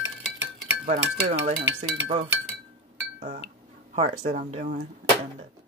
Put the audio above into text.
But I'm still going to let him see both hearts that I'm doing and the